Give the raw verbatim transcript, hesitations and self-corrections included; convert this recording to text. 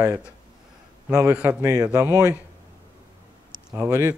На выходные домой. Говорит,